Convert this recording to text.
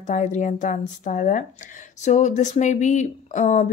ಇದ್ರಿ ಅಂತ ಅನಿಸ್ತಾ ಇದೆ. So this may be.